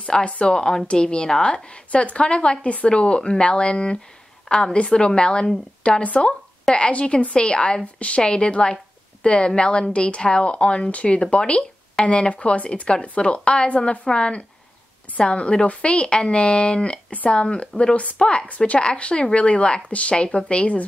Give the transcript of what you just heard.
I saw on DeviantArt. So it's kind of like this little melon dinosaur. So as you can see, I've shaded like the melon detail onto the body. And then of course it's got its little eyes on the front, some little feet, and then some little spikes, which I actually really like the shape of these as